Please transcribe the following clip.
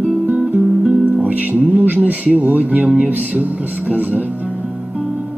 Очень нужно сегодня мне все рассказать.